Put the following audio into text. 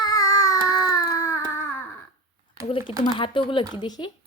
ওগুলো কি তোমার হাতে? ওগুলো কি দেখি?